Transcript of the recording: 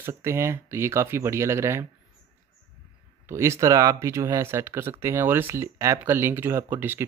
सकते हैं। तो ये काफ़ी बढ़िया लग रहा है। तो इस तरह आप भी जो है सेट कर सकते हैं और इस ऐप का लिंक जो है आपको डिस्क्रिप्शन।